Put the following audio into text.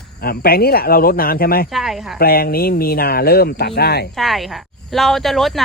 แปลงนี้แหละเรารดน้ำใช่ไหม ใช่ค่ะ แปลงนี้มีนาเริ่มตัดได้ ใช่ค่ะ เราจะลด